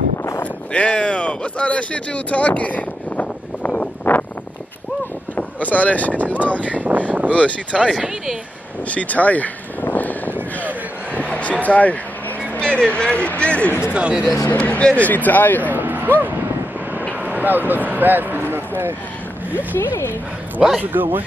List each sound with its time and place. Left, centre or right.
0.4 s a sound: centre
5.3 s speech: left
6.2 s speech: right
6.5 s speech: left
6.8 s speech: right
7.7 s speech: centre
8.8 s a sound: left
12.5 s speech: centre
13.9 s speech: centre
14.5 s speech: left
15.6 s a sound: right
17.2 s speech: right
19.5 s speech: left
20.8 s speech: right